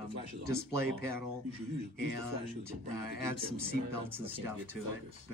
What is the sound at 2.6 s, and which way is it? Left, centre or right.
Speech, left.